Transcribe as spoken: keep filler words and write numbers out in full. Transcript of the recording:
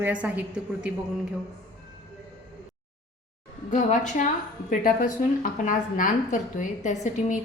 या साहित्यकृती बघून घेऊ. गव्हाच्या पिठापासून आपण आज नान करतोय, त्यासाठी मी.